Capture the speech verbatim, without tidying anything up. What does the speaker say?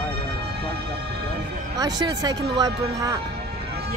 I should have taken the wide brim hat.